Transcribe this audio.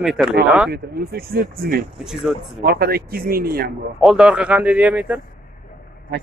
Metrlik, ha? 6 metr. Bunisi 330 ming. 330 ming. Orqada 200 minglik ham bor. Oldi orqa qanday diametr?